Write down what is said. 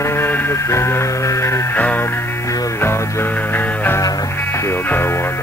The bigger they come, the larger I am. Will no one.